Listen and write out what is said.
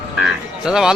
চাচা ভালো।